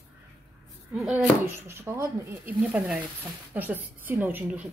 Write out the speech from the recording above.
Надеюсь, что шоколадный, и мне понравится. Потому что сильно очень